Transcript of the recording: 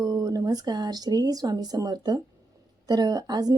नमस्कार, श्री स्वामी समर्थ. तर आज मी